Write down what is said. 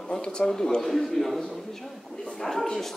On to cały długo. Nie wiedziałem, kurwa, to tu jest.